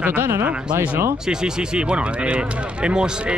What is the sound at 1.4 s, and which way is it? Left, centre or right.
Speech, right.